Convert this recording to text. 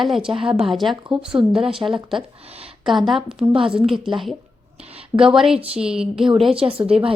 मसाल्याच्या ह्या भाज्या खूप सुंदर अशा लागतात. कांदा आपण भाजून घेतला आहे. गवारीची, घेवड्याची असू दे भाजी.